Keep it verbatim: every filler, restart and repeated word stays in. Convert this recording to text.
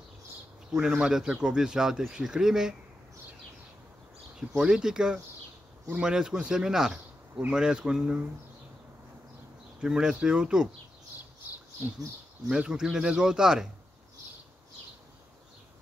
spune numai despre COVID și alte și crime și politică, urmăresc un seminar, urmăresc un filmuleț pe YouTube, urmăresc un film de dezvoltare.